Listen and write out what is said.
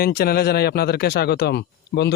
চ্যানেলে জানাই আপনাদেরকে স্বাগতম। বন্ধু।